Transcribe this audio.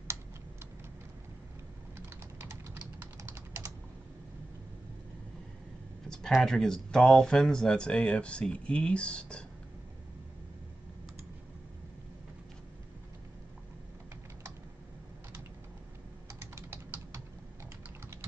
Fitzpatrick is Dolphins. That's AFC East.